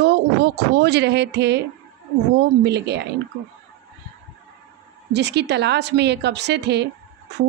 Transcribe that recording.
वो खोज रहे थे वो मिल गया इनको, जिसकी तलाश में ये कब से थे।